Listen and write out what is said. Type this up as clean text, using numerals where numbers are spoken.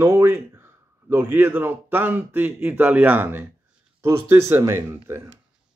Noi, lo chiedono tanti italiani, cortesemente.